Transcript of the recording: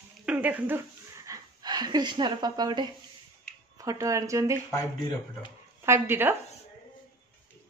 ଦେଖନ୍ତୁ, କୃଷ୍ଣର ପାପା ଗୋଟେ ଫଟୋ ଆଣିଛନ୍ତି। 5D ର ଫଟୋ। 5Dର।